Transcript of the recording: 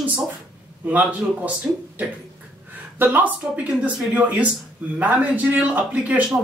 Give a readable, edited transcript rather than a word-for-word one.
Of marginal costing technique. The last topic in this video is managerial application of